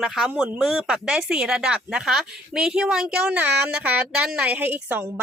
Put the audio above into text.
นะคะ หมุนมือปรับได้ 4 ระดับนะคะ มีที่วางแก้วน้ำนะคะ ด้านในให้อีก 2